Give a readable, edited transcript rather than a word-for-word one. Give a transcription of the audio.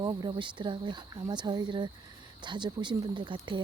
물어보시더라고요. 아마 저희들은 자주 보신 분들 같아요.